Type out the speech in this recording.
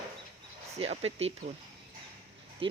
สิเอาไปติดพู้น